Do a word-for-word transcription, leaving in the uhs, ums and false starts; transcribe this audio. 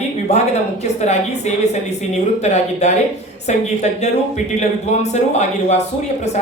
ವಿಭಾಗದ ಮುಖ್ಯಸ್ಥರಾಗಿ ಸೇವೆ ಸಲ್ಲಿಸಿ ನಿವೃತ್ತರಾಗಿದ್ದಾರೆ. ಸಂಗೀತಜ್ಞರು, ಪಿಟೀಲ ವಿದ್ವಾಂಸರು ಆಗಿರುವ ಸೂರ್ಯಪ್ರಸಾದ್.